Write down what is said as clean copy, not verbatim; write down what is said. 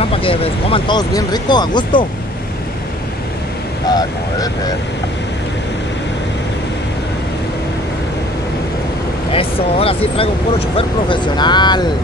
Para que coman todos bien rico, a gusto. Ah, como debe ser. Eso, ahora sí traigo puro chofer profesional.